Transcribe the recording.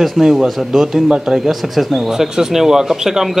Success नहीं हुआ sir, 2-3 बार try किया, सक्सेस नहीं हुआ। सक्सेस नहीं हुआ। कब से काम कर?